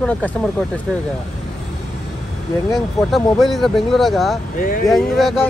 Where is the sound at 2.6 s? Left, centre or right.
Centre.